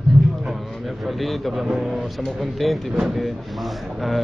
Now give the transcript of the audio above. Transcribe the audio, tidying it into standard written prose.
No, non abbiamo fallito, siamo contenti perché